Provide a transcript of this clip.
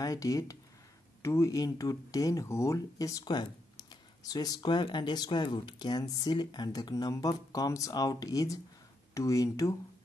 Write it 2 into 10 whole square. So square and square root cancel and the number comes out is 2 into